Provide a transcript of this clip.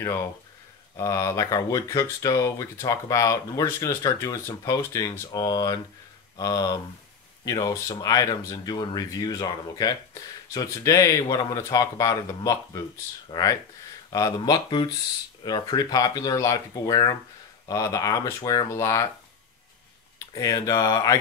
You know, like our wood cook stove we could talk about. And we're just going to start doing some postings on, you know, some items and doing reviews on them, okay? So today what I'm going to talk about are the Muckboots, all right? The Muckboots are pretty popular. A lot of people wear them. The Amish wear them a lot. And I